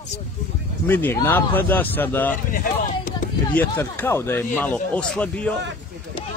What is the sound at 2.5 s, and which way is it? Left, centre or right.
Speech, left.